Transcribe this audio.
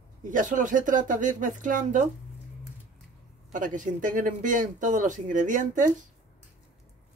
Y ya solo se trata de ir mezclando para que se integren bien todos los ingredientes.